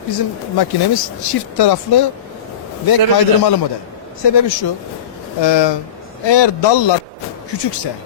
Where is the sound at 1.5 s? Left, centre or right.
Left.